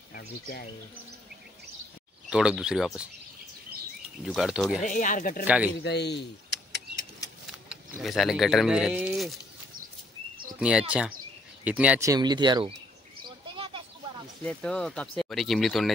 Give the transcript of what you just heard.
अभी क्या है? तोड़ो दूसरी वापस, जुगाड़ तो हो गया। अरे यार, गटर में क्या गई? गिर गई। वे साले गटर में गिरे। इतनी अच्छी इमली थी यार वो। इसलिए तो कब से। और एक इमली तोड़ने।